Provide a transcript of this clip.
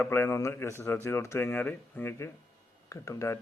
Play എന്നൊന്ന് just search ചെയ്ത് കൊടുത്തു കഴിഞ്ഞാൽ നിങ്ങൾക്ക് കിട്ടും.